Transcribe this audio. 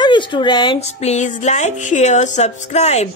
Students, please like, share, subscribe.